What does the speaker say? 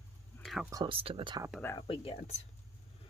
How close to the top of that we get.